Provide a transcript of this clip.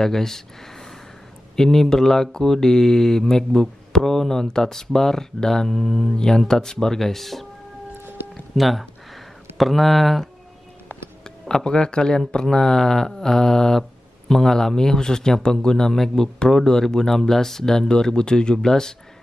Ya guys. Ini berlaku di MacBook Pro non touch bar dan yang touch bar guys. Nah, apakah kalian pernah mengalami, khususnya pengguna MacBook Pro 2016 dan 2017?